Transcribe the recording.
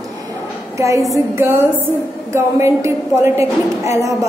Guys, girls government polytechnic Allahabad.